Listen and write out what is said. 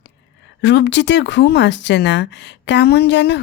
রূপজিতের ঘুম আসছে না, কেমন যেন।